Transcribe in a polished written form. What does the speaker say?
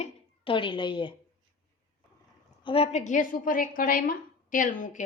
તળી લઈએ. હવે આપણે ગેસ ઉપર એક કડાઈમાં તેલ મૂકીએ.